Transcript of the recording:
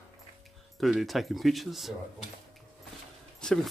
Dude, they're taking pictures. See if we can